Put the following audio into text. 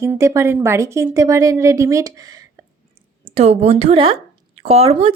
কিনতে পারেন, বাড়ি কিনতে পারেন রেডিমেড। তো বন্ধুরা, কর্ম।